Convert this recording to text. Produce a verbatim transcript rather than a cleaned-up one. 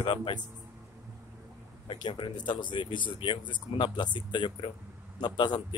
Da país. Aquí enfrente están los edificios viejos, es como una placita, yo creo, una plaza antigua.